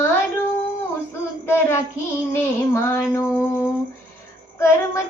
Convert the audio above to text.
મારું શુદ્ધ રાખીને માનો. કર્મ.